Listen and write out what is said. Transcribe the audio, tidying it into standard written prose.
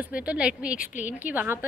उसमें तो let me explain कि वहाँ पर।